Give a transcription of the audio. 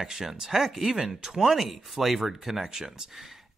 Connections. Heck, even 20 flavored connections.